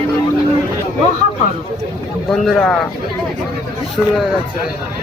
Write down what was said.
মহাপরব। বন্ধুরা, শুরু হয়ে গেছে।